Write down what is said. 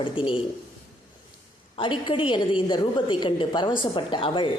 படுத்தினேன். அடிக்கடி எனது இந்த ரூபத்தைக் கண்டு பரவசப்பட்ட அவள்.